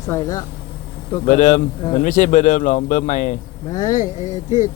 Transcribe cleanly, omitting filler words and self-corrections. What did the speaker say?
ใส่แล้วตัว เบอร์เดิม มันไม่ใช่เบอร์เดิมหรอกเบอร์ใหม่ ไม่ไอ้ที่